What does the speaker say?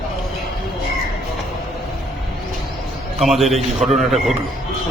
আমাদের এই যে ঘটনাটা ঘটল।